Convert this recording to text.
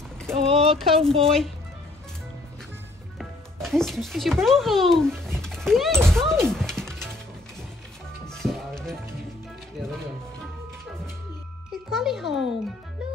Oh, cone boy. Is your bro home? Yeah, he's home. Is Collie home?